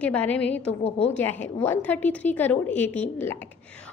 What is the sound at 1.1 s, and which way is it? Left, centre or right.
A woman's voice, centre.